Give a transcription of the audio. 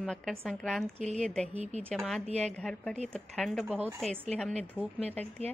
मकर संक्रांति के लिए दही भी जमा दिया है घर पर ही, तो ठंड बहुत है इसलिए हमने धूप में रख दिया है।